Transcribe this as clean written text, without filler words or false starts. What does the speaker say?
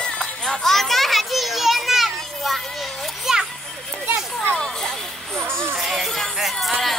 我刚才去耶那里玩耶，我这样过。来来。